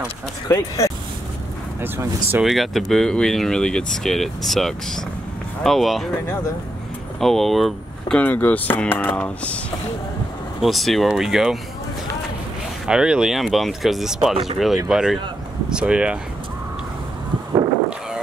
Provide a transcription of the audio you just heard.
That's quick. I just want to get. So we got the boot. We didn't really get to skate it. Sucks. Oh well. Right now though. Oh well, we're gonna go somewhere else. We'll see where we go. I really am bummed because this spot is really buttery. So yeah.